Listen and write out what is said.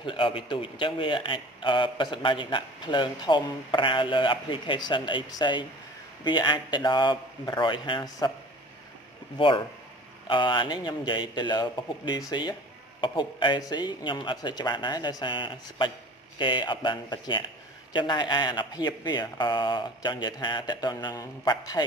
វាទូចអញ្ចឹងវាអាចបើសិនបើយើងដាក់ភ្លើងធំប្រើលើ application អីផ្សេងវាអាចទៅដល់150 volt។ អានេះខ្ញុំនិយាយទៅលើប្រភព DC ប្រភព AC ខ្ញុំអត់សូវច្បាស់ដែរដោយសារ spec គេអត់បានបញ្ជាក់។ចំណែកឯអានុភាពវាចង់និយាយថាតកតនឹង wattage។